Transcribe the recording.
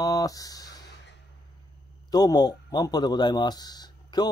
ます。どうも、マンポでございます。今日